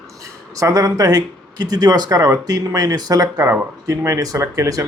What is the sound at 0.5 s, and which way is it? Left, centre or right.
Speech, right.